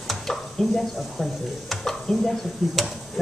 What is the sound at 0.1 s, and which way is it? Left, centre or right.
Speech, centre.